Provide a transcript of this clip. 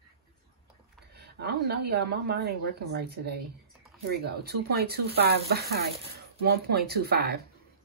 I don't know, y'all. My mind ain't working right today. Here we go. 2.25 by 1.25.